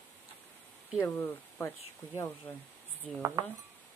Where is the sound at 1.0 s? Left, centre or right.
Left.